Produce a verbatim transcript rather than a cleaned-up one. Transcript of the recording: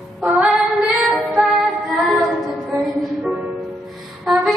Oh, and if I had to bring, I'd be.